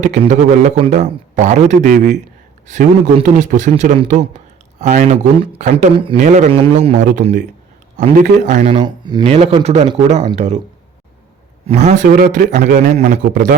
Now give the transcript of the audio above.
కిందకు వెళ్లకుండా పార్వతీదేవి శివుని గొంతును స్పృశించడంతో ఆయన కంఠం నీలరంగంలో మారుతుంది. అందుకే ఆయనను నీలకంఠుడు అని కూడా అంటారు. మహాశివరాత్రి అనగానే మనకు ప్రధాన